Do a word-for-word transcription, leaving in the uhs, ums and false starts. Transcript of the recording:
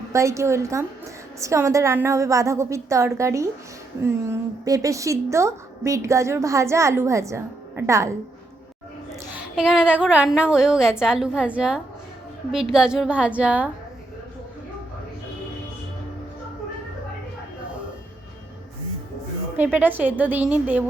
সবাইকে welcome. আজকে আমাদের রান্না হবে বাঁধাকপির তরকারি, পেঁপে সিদ্ধ, বিট গাজর ভাজা, আলু ভাজা, ডাল। এখানে দেখো রান্না হয়েও গেছে, আলু ভাজা, বিট গাজর ভাজা। পেঁপেটা সেদ্ধ দিইনি, দেবো।